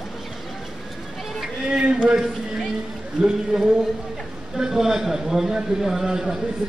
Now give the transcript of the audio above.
Et voici le numéro 84. On va bien tenir la main écartée. C'est